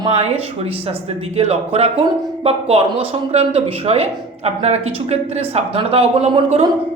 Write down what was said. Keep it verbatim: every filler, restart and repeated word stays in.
মায়ের শরীর স্বাস্থ্যের দিকে লক্ষ্য রাখুন বা কর্ম সংক্রান্ত বিষয়ে আপনারা কিছু ক্ষেত্রে সাবধানতা অবলম্বন করুন।